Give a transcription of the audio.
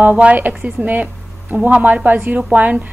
Y axis में वो हमारे पास 0.